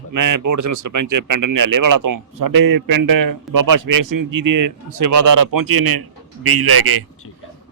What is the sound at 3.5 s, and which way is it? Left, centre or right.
A man's voice, right.